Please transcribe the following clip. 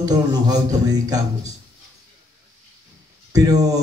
Nos automedicamos. Pero